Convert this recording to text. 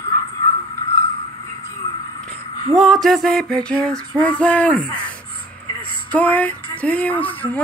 Walt Disney Pictures presents Story to You.